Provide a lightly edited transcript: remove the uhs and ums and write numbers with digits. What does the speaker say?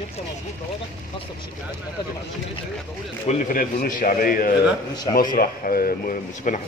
شركة موجود بوابه خاصة بشركه. كل فرق الفنون الشعبية، مسرح، موسيقى.